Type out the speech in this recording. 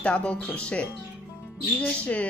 Double crochet，一个是。